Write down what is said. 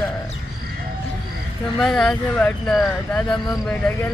तर मला असं वाटलं दादा मुंबईला गेला.